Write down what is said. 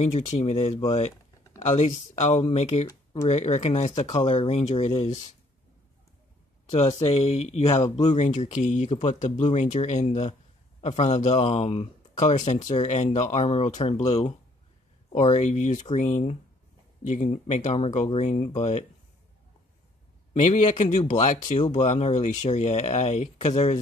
Ranger team it is, but at least I'll make it recognize the color Ranger it is. So let's say you have a blue Ranger key, you could put the blue Ranger in the front of the color sensor and the armor will turn blue. Or if you use green, you can make the armor go green, but maybe I can do black too, but I'm not really sure yet. Because there's